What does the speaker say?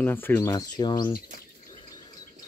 Una filmación.